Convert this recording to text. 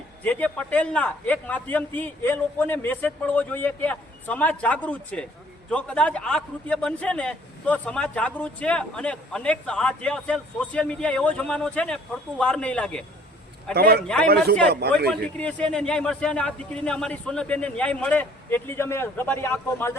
જે જે પટેલના એક માધ્યમથી એ લોકોને મેસેજ પડવો જોઈએ કે સમાજ જાગૃત છે. જો કદાચ આ કૃત્ય બનશે ને તો સમાજ જાગૃત છે અને અનેક આ જે હશે, સોશિયલ મીડિયા એવો જમાનો છે ને, ફરતું વાર નહીં લાગે. એટલે ન્યાય તમારી શું મળશે જ. કોઈ પણ માંગણી છે? દીકરી હશે એને ન્યાય મળશે અને આ દીકરીને, અમારી સોનલબેનને ન્યાય મળે એટલી જ અમે રબારી આખો માલધારી.